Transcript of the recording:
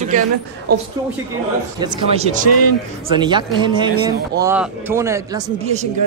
Gerne aufs Klo hier gehen. Jetzt kann man hier chillen, seine Jacken hinhängen. Oh, Tone, lass ein Bierchen gönnen.